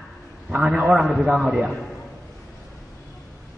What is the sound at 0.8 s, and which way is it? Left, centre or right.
Speech, centre.